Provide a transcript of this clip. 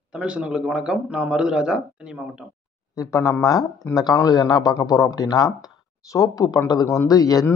தமிழ் சொந்தங்களுக்கு வணக்கம். நான் மருதுராஜா, தேனி மாவட்டம். இப்போ நம்ம இந்த காணொலியில் என்ன பார்க்க போகிறோம் அப்படின்னா, சோப்பு பண்ணுறதுக்கு வந்து.